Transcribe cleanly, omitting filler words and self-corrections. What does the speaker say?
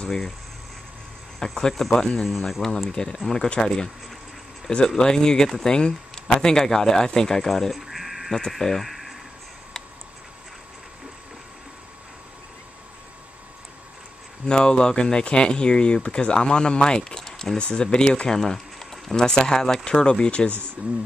Weird. I clicked the button and like, well, let me get it. I'm gonna go try it again. Is it letting you get the thing? I think I got it. I think I got it. That's a fail. No, Logan, they can't hear you because I'm on a mic and this is a video camera. Unless I had like Turtle Beaches.